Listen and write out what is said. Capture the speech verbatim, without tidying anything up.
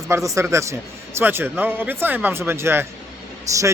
Bardzo serdecznie. Słuchajcie, no obiecałem wam, że będzie trzeci.